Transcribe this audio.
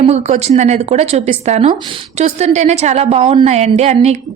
వచ్చింది అనేది కూడా చూపిస్తాను. చూస్తుంటేనే చాలా బాగున్నాయండి అన్ని.